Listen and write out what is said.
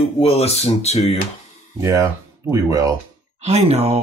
We'll listen to you. Yeah, we will. I know.